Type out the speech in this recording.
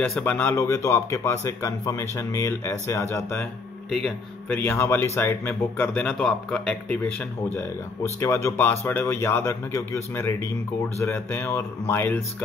जैसे बना लोगे तो आपके पास एक कंफर्मेशन मेल ऐसे आ जाता है, ठीक है। फिर यहाँ वाली साइट में बुक कर देना तो आपका एक्टिवेशन हो जाएगा। उसके बाद जो पासवर्ड है वो याद रखना, क्योंकि उसमें रिडीम कोड्स रहते हैं और माइल्स।